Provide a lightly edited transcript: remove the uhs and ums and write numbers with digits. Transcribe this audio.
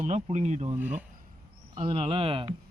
பிடுங்கிட்டு வந்துடும். அதனால்.